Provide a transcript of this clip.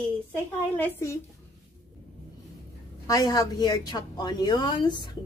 Say hi, Lessie. I have here chopped onions,